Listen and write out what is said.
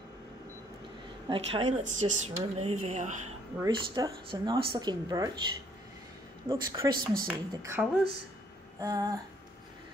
Okay, let's just remove our rooster. It's a nice looking brooch. Looks Christmassy, the colours.